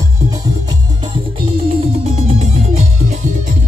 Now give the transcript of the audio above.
(no speech)